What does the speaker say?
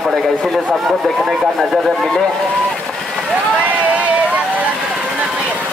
पड़ेगा, इसीलिए सबको देखने का नजर मिले।